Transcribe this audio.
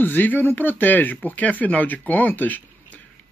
Fusível não protege, porque afinal de contas,